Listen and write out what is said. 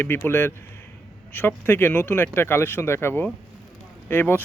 বিপুলের সব থেকে নতুন একটা কালেকশন দেখাবো। এই বছর।